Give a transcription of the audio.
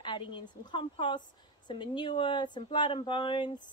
Adding in some compost, some manure, some blood and bones.